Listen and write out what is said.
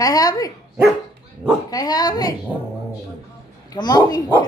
I have it? Can I have it? Come on.